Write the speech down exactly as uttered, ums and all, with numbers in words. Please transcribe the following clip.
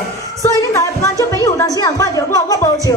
所以恁逐个观众朋友有当时若看著我，我无笑。